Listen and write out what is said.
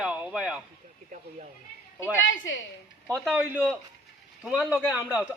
আও, ও ভাই আও। কিতা কইয়া আও না। ও ভাই। কিতা অইছে? কথা অইলো, তুমার লগে আমরা,